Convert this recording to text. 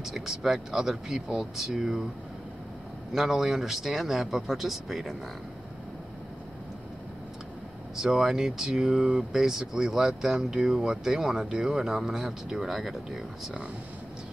Expect other people to not only understand that, but participate in that. So I need to basically let them do what they want to do, and I'm going to have to do what I got to do. So.